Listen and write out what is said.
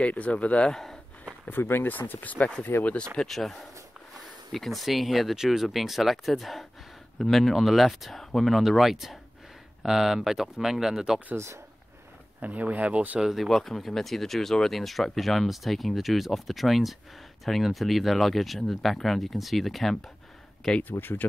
Gate is over there. If we bring this into perspective here with this picture, you can see here the Jews are being selected. The men on the left, women on the right, by Dr. Mengele and the doctors. And here we have also the welcome committee, the Jews already in the striped pajamas, taking the Jews off the trains, telling them to leave their luggage. In the background you can see the camp gate, which we just